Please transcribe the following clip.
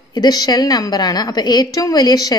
ഇത് ഷെൽ നമ്പറാണ്. അപ്പോൾ ഏറ്റവും വലിയ ഷെൽ